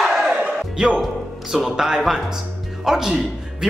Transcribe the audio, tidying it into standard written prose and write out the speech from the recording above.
Io sono Ty Vines. Oggi vi